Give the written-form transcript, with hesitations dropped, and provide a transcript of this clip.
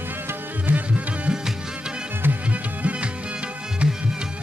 (no speech)